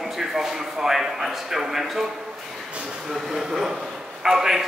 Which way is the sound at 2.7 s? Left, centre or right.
Right.